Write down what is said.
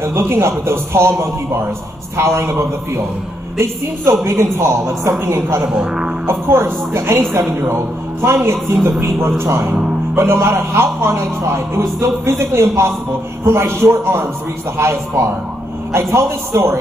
And looking up at those tall monkey bars towering above the field. They seemed so big and tall, like something incredible. Of course, to any 7-year-old, climbing it seems a feat worth trying. But no matter how hard I tried, it was still physically impossible for my short arms to reach the highest bar. I tell this story.